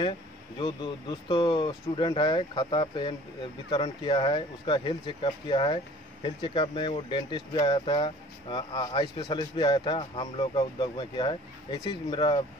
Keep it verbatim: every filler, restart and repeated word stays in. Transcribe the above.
जो दोस्तों स्टूडेंट है, खाता पेन वितरण किया है, उसका हेल्थ चेकअप किया है। हेल्थ चेकअप में वो डेंटिस्ट भी आया था, आई स्पेशलिस्ट भी आया था, हम लोग का उद्योग में किया है। ऐसी मेरा।